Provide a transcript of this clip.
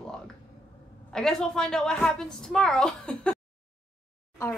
Vlog. I guess we'll find out what happens tomorrow.